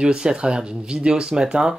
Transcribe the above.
Aussi à travers d'une vidéo ce matin.